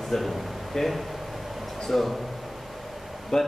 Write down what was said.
الزبون. Okay? So, but.